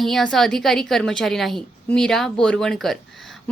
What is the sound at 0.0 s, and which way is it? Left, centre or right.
A woman's voice, centre.